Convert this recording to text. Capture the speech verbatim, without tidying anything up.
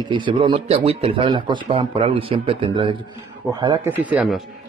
Que dice, bro, no te agüites, saben, las cosas pasan por algo y siempre tendrás éxito. Ojalá que así sea, amigos.